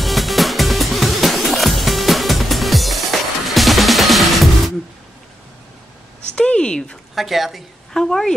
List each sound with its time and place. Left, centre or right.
0.0 s music: centre
6.3 s a sound: left
7.2 s a woman's voice: centre